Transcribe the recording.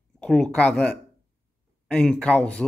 Colocada em causa.